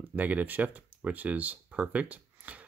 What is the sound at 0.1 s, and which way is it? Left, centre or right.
Speech, right.